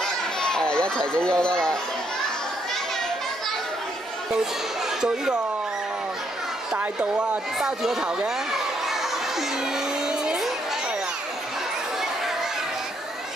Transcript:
一齊整咗得啦。做呢個大盜啊，包住個頭嘅。咦，係啊。